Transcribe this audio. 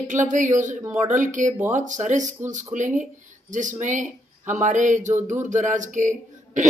Eklavya model के बहुत सारे स्कूल्स खुलेंगे, जिसमें हमारे जो दूर दराज के।